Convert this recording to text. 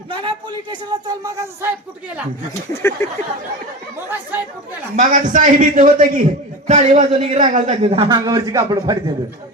नाही, पोलीस स्टेशनला चल. मग साहेब कुठे गेला? मग साहेब कुठे गेला? मग आता साहेब इथं होतं की टाळी वाजवली की रागाला जाते, अंगावरची कापड फाडते.